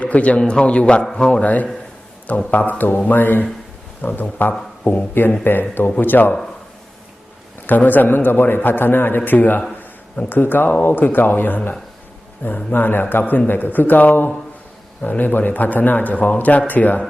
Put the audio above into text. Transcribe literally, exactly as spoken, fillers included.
คือยังเฮาอยู่วัดเฮาได้ ต้องปรับตัวใหม่ เราต้องปรับปรุงเปลี่ยนแปลงตัวผู้เจ้า คันว่าซั่นมันก็บ่ได้พัฒนาจักเทื่อมันคือเก่าคือเก่าอยู่หั่นล่ะ มาแล้วกลับขึ้นไปก็คือเก่า เลยบ่ได้พัฒนาเจ้าของจักเทื่อ